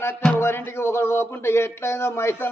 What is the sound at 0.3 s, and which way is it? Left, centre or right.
A man's voice, left.